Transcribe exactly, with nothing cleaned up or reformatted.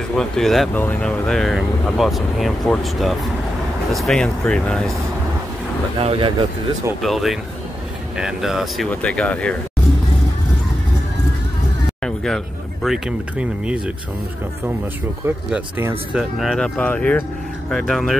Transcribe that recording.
Just went through that building over there and I bought some hand forged stuff. This van's pretty nice. But now we gotta go through this whole building and uh, see what they got here. All right, we got a break in between the music, so I'm just gonna film this real quick. We got stands setting right up out here. Right down there.